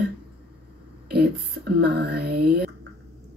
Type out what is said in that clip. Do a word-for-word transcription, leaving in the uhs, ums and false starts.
It's my.